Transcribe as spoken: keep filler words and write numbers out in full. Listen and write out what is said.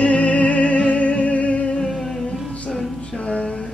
Sunshine.